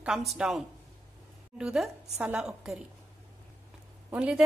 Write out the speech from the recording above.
Comes down. Do the Sala Ukkari. Only the